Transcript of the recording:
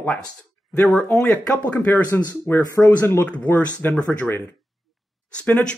Last. There were only a couple comparisons where frozen looked worse than refrigerated. Spinach